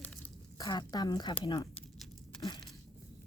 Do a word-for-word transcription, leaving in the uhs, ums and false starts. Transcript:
ขาต่ำค่ะพี่น้อง